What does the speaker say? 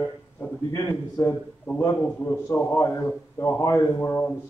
At the beginning, you said the levels were so high, they were higher than were on the